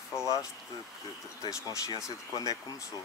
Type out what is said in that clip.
Falaste, tens consciência de quando é que começou.